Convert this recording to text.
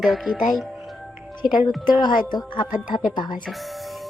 কি তাই? সেটার উত্তর হয়তো আপাতভাবে পাওয়া যায়।